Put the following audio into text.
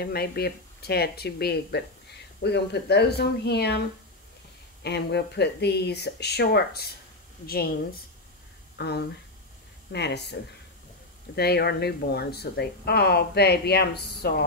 It may be a tad too big, but we're going to put those on him, and we'll put these shorts jeans on Madisyn. They are newborn, so they, oh, baby, I'm sorry.